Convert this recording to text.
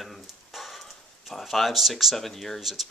5, 6, 7 years. It's